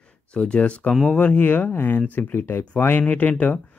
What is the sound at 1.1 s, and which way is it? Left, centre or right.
Speech, left.